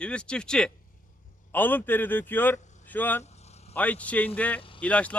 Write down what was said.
Bir çiftçi alın teri döküyor. Şu an ayçiçeğinde ilaçlama.